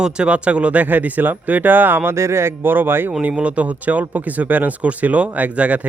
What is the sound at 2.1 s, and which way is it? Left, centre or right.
Speech, right.